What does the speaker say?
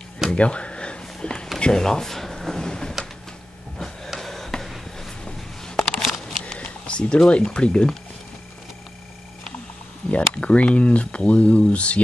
Here we go. Turn it off. See, they're lighting pretty good. You got greens, blues,